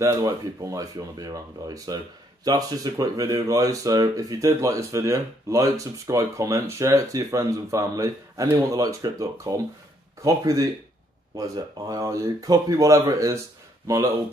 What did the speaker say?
They're the right people in life you want to be around, guys. So that's just a quick video, guys. So if you did like this video, like, subscribe, comment, share it to your friends and family. Anyone that likes Crypto.com, copy the, what is it, IRU, copy whatever it is, my little